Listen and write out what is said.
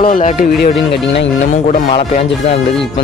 எவ்வளோ late video அப்படின்னு கேட்டிங்கன்னா இன்னமும் கூட மழை பேஞ்சிட்டு தான் இருந்தது. இப்போ.